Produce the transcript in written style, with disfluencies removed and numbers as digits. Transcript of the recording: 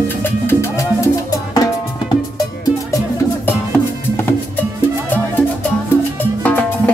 (no speech)